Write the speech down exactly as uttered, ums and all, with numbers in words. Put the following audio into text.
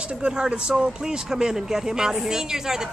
A good-hearted soul. Please come in and get him out of here. Seniors are the